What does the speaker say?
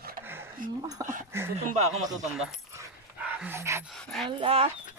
Tutumba ako, matutumba. Ala.